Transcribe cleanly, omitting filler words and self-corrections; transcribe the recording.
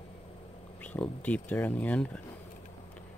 It's a little deep there in the end, but.